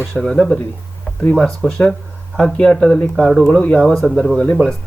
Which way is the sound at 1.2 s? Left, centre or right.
Centre.